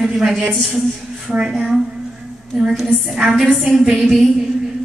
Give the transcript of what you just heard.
Be my dances for right now. And we're gonna sing, I'm gonna sing Baby.